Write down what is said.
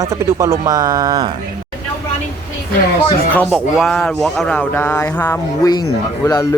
จะไปดูปลาโลมา เขาบอกว่า walk around ได้ห้ามวิ่ง เวลา